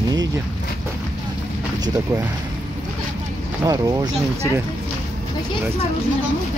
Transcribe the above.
Книги. И что такое? Мороженое интересно. Здрасте.